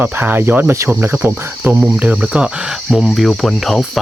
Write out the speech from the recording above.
พาย้อนมาชมนะครับผมตรงมุมเดิมแล้วก็มุมวิวบนท้องฟ้า